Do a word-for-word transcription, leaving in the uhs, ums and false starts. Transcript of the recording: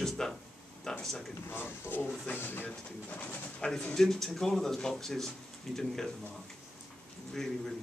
Just that, that second part, but all the things that you had to do there. And if you didn't tick all of those boxes, you didn't get the mark. Really, really.